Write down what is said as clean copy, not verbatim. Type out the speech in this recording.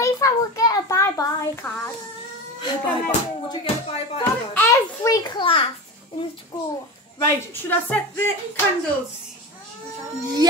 I would get a bye-bye card. Bye-bye. Would you get a bye-bye card? From every class in the school. Right, should I set the candles? Yeah.